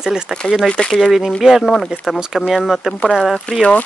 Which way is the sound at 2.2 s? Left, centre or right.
Centre.